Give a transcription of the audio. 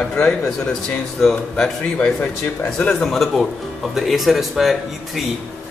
Drive as well as change the battery, Wi-Fi chip as well as the motherboard of the Acer Aspire E3.